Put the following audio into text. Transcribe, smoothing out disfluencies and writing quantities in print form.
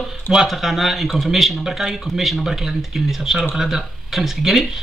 Waa taqaanaa in confirmation numberkaagi, confirmation numberka ayaad inta gelinaysaa. Tusaale oo kale hadda kan iska geli.